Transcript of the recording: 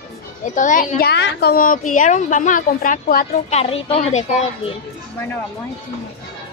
Entonces ya como pidieron, vamos a comprar 4 carritos de Hot Wheels. Bueno, vamos a chismear.